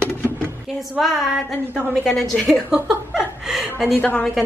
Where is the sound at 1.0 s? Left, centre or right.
Centre.